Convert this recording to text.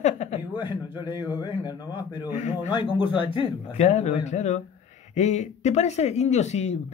Y bueno, yo le digo, vengan nomás, pero no hay concurso de hacheros. Claro, bueno. Claro. ¿Te parece, Indio, si